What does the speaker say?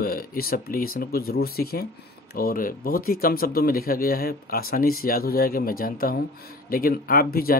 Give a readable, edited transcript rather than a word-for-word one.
इस एप्लीकेशन को ज़रूर सीखें और बहुत ही कम शब्दों में लिखा गया है, आसानी से याद हो जाएगा, मैं जानता हूँ, लेकिन आप भी जान।